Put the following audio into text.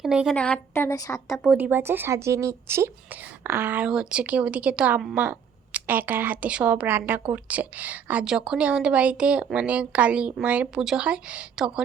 কেন এখানে 8টা না 7টা প্রদীপ আছে, সাজিয়ে নিচ্ছি। আর হচ্ছে কি ওদিকে তো আম্মা একার হাতে সব রান্না করছে। আর যখনই আমাদের বাড়িতে মানে কালী মায়ের পুজো হয় তখন।